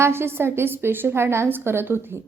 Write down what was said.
आशिषसाठी special हा dance करत होती.